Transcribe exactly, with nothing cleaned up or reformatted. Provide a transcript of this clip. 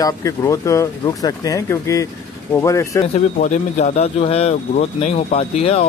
आपके ग्रोथ रुक सकते हैं, क्योंकि ओवर एक्सेस से भी पौधे में ज़्यादा जो है ग्रोथ नहीं हो पाती है।